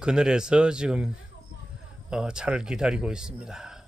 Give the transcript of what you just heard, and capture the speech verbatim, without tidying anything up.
그늘에서 지금 어, 차를 기다리고 있습니다.